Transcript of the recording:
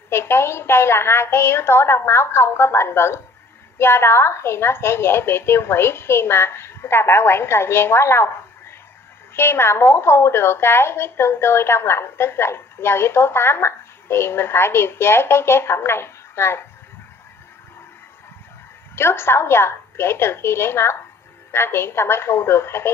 Thì đây là hai cái yếu tố đông máu không có bền vững. Do đó thì nó sẽ dễ bị tiêu hủy khi mà chúng ta bảo quản thời gian quá lâu. Khi mà muốn thu được cái huyết tương tươi trong lạnh, tức là giàu yếu tố 8 á, thì mình phải điều chế cái chế phẩm này trước 6 giờ kể từ khi lấy máu thì chúng ta mới thu được hai cái.